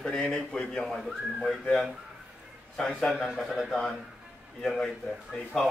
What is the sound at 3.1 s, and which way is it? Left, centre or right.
Speech, centre.